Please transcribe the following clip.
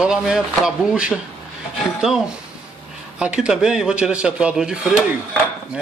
Rolamento, para bucha. Então, aqui também eu vou tirar esse atuador de freio, né?